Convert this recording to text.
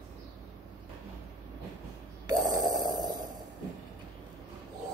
(no speech)